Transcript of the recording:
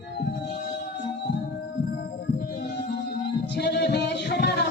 ছেলে মেয়ে সমান।